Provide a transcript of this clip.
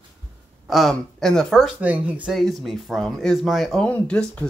And the first thing he saves me from is my own disposition.